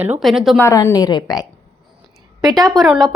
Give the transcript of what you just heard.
పెనుదుమారాన్ని రేపాయి. పిఠాపురంలో.